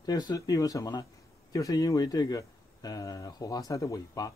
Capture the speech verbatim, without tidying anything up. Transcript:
这是利用什么呢？就是因为这个呃火花塞的尾巴。